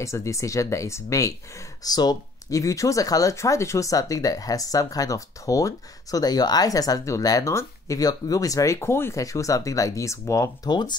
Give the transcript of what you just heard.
It's a decision that is made. So if you choose a color, try to choose something that has some kind of tone so that your eyes have something to land on. If your room is very cool, you can choose something like these warm tones.